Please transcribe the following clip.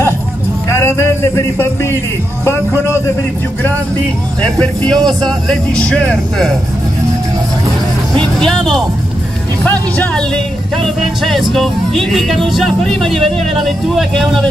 Caramelle per i bambini, banconote per i più grandi e per chi osa le t-shirt. Vediamo i fari gialli, caro Francesco, indicano già prima di vedere la vettura che è una vettura.